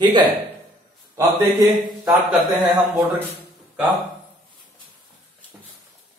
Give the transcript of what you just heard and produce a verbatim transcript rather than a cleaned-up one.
ठीक है, तो अब देखिए स्टार्ट करते हैं हम बॉर्डर का।